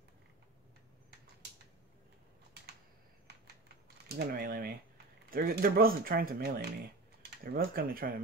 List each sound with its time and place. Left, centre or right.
3.6 s mechanisms: right
7.4 s speech: right